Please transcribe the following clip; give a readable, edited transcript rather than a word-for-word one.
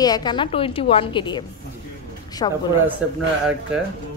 1 আনা 21 KDM সবগুলো। তারপর আছে আপনার আরেকটা।